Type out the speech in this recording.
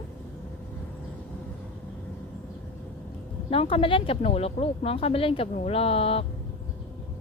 น้องเขาไม่เล่นกับหนูหรอกลูก น้องเขาไม่เล่นกับหนูหรอก